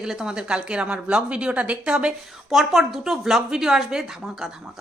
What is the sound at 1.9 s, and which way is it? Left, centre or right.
A woman's voice, centre.